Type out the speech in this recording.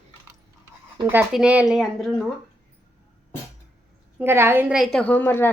ఇంకా తినేయాలి అందరూ. ఇంకా రాఘవేంద్ర అయితే హోంవర్క్.